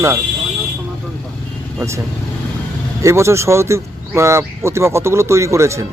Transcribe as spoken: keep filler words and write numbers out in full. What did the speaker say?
আপনার? আমার নাম সনাতন পাল। আচ্ছা, এবছর সরস্বতী আহ, প্রতিমা কতগুলো তৈরি করেছেন?